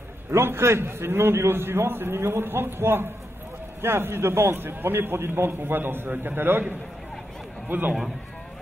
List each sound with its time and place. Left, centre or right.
0.3 s a man's voice: right